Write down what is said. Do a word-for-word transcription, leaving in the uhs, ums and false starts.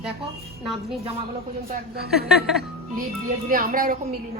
দেখো নাতনির জামাগুলো পর্যন্ত একদম লিপ দিয়ে ঝুলিয়ে, আমরা ওরকম মিলি না।